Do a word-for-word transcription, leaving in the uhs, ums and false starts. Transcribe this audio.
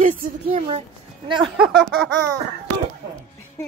Kiss to the camera. No.